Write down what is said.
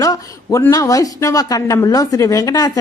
ఉన్న వైష్ణవ ఖండంలో శ్రీ వెంకటాచల.